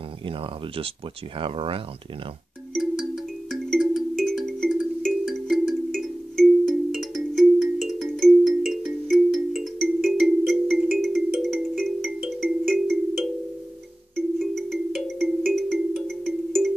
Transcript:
You know, out of just what you have around, you know.